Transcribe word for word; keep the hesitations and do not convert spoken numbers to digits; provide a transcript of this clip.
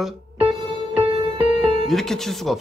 이렇게 칠 수가 없어요.